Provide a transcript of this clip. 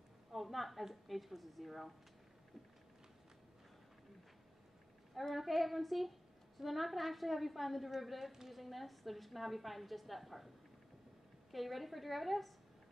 Oh, not as h goes to 0. Everyone okay? Everyone see? So they're not going to actually have you find the derivative using this. They're just going to have you find just that part. Okay, you ready for derivatives?